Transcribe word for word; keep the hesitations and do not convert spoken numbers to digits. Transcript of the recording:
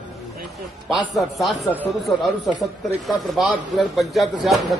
पासष्ट, सासष्ट, सदुसष्ट, अडुसष्ट, सत्तर, एकाहत्तर, बहात्तर, पंच्याहत्तर, शहात्तर.